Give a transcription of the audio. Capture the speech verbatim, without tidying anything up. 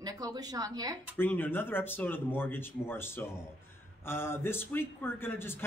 Nicole Bushong here, bringing you another episode of the Mortgage More So. Uh, this week we're going to just kind